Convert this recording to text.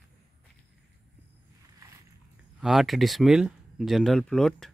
8 decimal general plot.